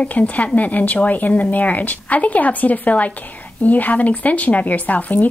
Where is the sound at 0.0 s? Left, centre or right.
Left.